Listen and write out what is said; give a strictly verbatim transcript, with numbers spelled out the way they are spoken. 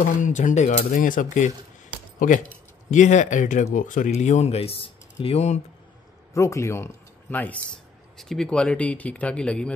हम झंडे गाड़ देंगे सबके। ओके, ये है एल्ड्रेगो, sorry Leon guys, Leon, rock Leon, nice. इसकी भी क्वालिटी ठीक ठाक ही लगी मेरे।